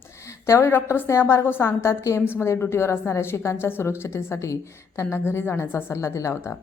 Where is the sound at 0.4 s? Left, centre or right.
Left.